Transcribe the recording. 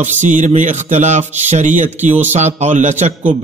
तफसीर में इख्तिलाफ शरीयत की वसात और लचक को।